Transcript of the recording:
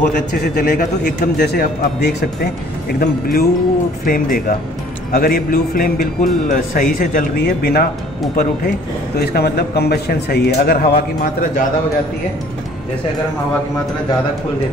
बहुत अच्छे से जलेगा तो एकदम जैसे आप देख सकते हैं एकदम ब्लू फ्लेम देगा। अगर ये ब्लू फ्लेम बिल्कुल सही से जल रही है बिना ऊपर उठे तो इसका मतलब कंबशन सही है। अगर हवा की मात्रा ज़्यादा हो जाती है, जैसे अगर हम हवा की मात्रा ज़्यादा खोल देते